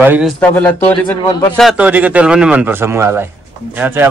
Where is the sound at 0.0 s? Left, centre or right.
Centre.